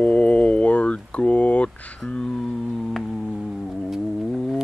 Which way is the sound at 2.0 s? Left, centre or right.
Centre.